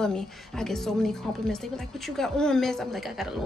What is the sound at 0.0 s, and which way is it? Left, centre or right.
A woman's voice, centre.